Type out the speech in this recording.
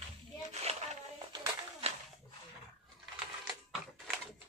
बिहान सफा गरेको त्यस्तै।